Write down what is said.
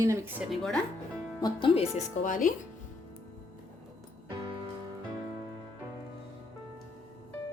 మిక్చర్ని కూడా మొత్తం వేసేసుకోవాలి.